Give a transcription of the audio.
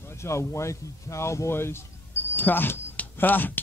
Bunch of wanky cowboys. Ha ha.